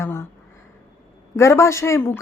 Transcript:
गर्भाशय मुख.